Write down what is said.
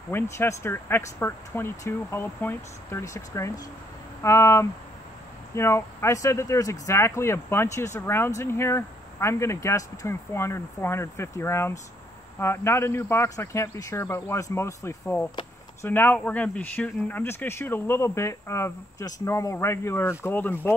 Winchester Expert 22 hollow points, 36 grains. You know, I said that there's exactly a bunches of rounds in here. I'm going to guess between 400 and 450 rounds. Not a new box, so I can't be sure, but it was mostly full. So now we're going to be shooting, I'm just going to shoot a little bit of just normal, regular golden bull.